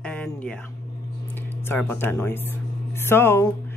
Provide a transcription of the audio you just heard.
And yeah, sorry about that noise. So